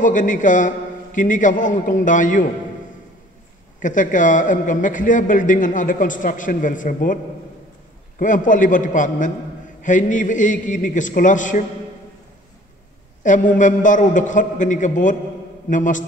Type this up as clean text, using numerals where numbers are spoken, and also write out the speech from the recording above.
Wa kani ka, kini kawa ong kong Dayo. Kata ka em ka Meghalaya Building and Other Construction Welfare Board, kawa em hapoh Labour Department, heini wa e kini ka scholarship, em u member u dkhot kani ka board na